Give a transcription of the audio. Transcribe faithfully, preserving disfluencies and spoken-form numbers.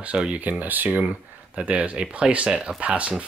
So you can assume that there's a playset of Pass and